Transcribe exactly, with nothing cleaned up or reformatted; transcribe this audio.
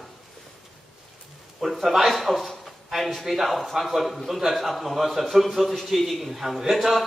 Und verweist auf einen später auch in Frankfurt im Gesundheitsamt noch neunzehnhundertfünfundvierzig tätigen Herrn Ritter.